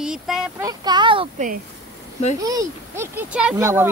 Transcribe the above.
De pescado, pe. Ey, es que echárselo.